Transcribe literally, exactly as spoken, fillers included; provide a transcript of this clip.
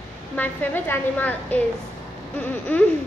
My favorite animal is. Mm-mm-mm.